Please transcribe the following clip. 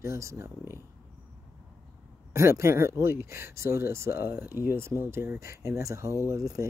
Does know me. And apparently, so does the U.S. military, and that's a whole other thing.